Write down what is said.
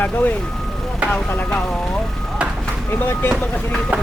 Gagawin. Mga tao talaga, oo. May mga chairman kasi rito.